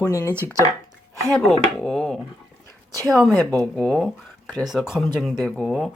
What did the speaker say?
본인이 직접 해보고 체험해보고 그래서 검증되고.